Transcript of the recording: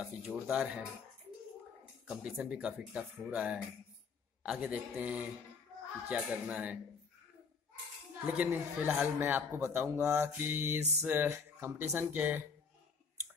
काफ़ी ज़ोरदार है, कंपटीशन भी काफ़ी टफ हो रहा है। आगे देखते हैं कि क्या करना है, लेकिन फ़िलहाल मैं आपको बताऊंगा कि इस कंपटीशन के।